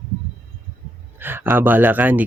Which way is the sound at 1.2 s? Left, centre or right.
Centre.